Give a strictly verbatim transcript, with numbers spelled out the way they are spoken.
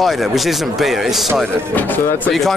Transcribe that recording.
Cider, which isn't beer, it's cider. But you So that's like can't.